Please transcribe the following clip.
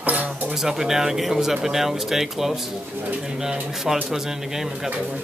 It was up and down. The game was up and down. We stayed close, and we fought it towards the end of the game and got the win.